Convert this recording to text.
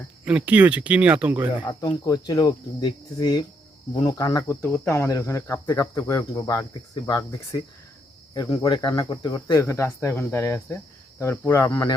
মানে কি হয়েছে, কি নিয়ে আতঙ্ক এখানে? আতঙ্ক হচ্ছিল, দেখতেছি বুনো কান্না করতে করতে আমাদের ওখানে কাঁপতে কাঁপতে করে বাঘ দেখছি বাঘ দেখছি এরকম করে কান্না করতে করতে ওখানে রাস্তায় ওখানে দাঁড়িয়ে আছে। তারপরে পুরো মানে।